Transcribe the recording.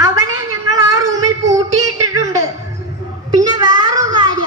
അവനെ ഞങ്ങൾ ആ റൂമിൽ പൂട്ടിയിട്ടിട്ടുണ്ട്. പിന്നെ വേറൊരു കാര്യം.